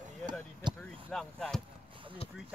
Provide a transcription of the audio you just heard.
You know, this reach long time. I mean, reach.